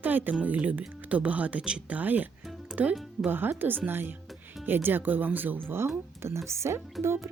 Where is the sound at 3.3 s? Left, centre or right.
Right.